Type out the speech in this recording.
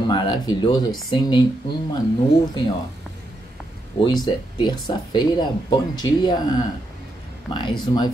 Maravilhoso, sem nenhuma nuvem, ó. Hoje é terça-feira, bom dia! Mais uma